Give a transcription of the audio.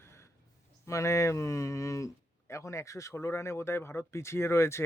মানে এখন 116 রানে বোধহয় ভারত পিছিয়ে রয়েছে।